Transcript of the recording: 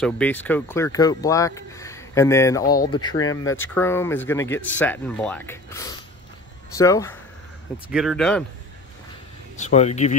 So base coat, clear coat black, and then all the trim that's chrome is gonna get satin black. So let's get her done. Just wanted to give you